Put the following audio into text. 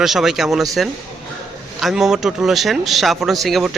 সবাই কেমন আছেন? আমি মোহাম্মদ টুটুল হোসেন, শাহপরান সিঙ্গাপুর।